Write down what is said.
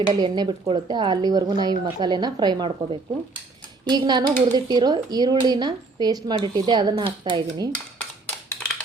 ಎಣ್ಣೆ ಬಿಟ್ಕೊಳ್ಳುತ್ತೆ, ಅಲ್ಲಿವರೆಗೂ ನಾವು ಈ ಮಸಾಲೆನ ಫ್ರೈ ಮಾಡ್ಕೋಬೇಕು. ಈಗ ನಾನು ಹುರಿದಿಟ್ಟಿರೋ ಈರುಳ್ಳಿನ ಪೇಸ್ಟ್ ಮಾಡಿಟ್ಟಿದ್ದೆ, ಅದನ್ನು ಹಾಕ್ತಾಯಿದ್ದೀನಿ.